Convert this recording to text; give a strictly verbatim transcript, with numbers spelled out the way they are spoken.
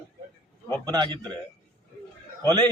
ಒಬ್ಬನಾಗಿದ್ರೆ ಕೊಲೆ.